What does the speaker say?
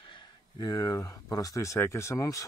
Ir prastai sekėsi mums.